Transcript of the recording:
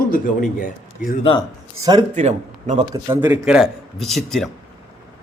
கூர்ந்து கவனிங்க. இதுதான் சரித்திரம் நமக்கு தந்திருக்கிற விசித்திரம்.